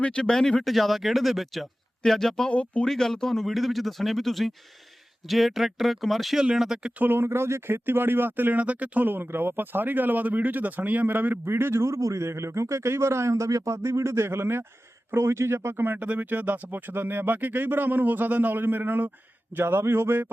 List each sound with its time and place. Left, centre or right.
0.0 s speech: centre
2.5 s speech: left
2.8 s speech: centre
7.0 s a man's voice: right
7.9 s speech: right
9.0 s speech: right
11.4 s a man's voice: right
16.0 s speech: right